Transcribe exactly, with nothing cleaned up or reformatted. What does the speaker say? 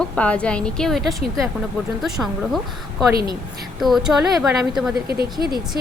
পাওয়া যায়নি, কেউ এটা কিন্তু এখনও পর্যন্ত সংগ্রহ করেনি। তো চলো এবার আমি তোমাদেরকে দেখিয়ে দিচ্ছি।